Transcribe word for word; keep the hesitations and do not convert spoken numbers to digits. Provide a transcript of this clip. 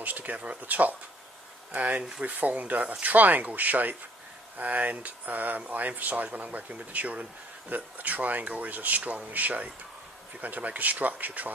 Together at the top, and we've formed a, a triangle shape, and um, I emphasize when I'm working with the children that a triangle is a strong shape. If you're going to make a structure, triangle.